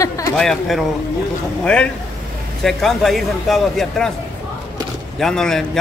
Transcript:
Vaya, pero como él se cansa de ir sentado hacia atrás, ya no le.